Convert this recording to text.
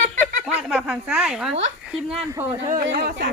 ว่าแต่มาพังซ้ายวะทีมงานโพเธอแล้วสั่ง